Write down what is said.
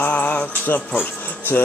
approach to.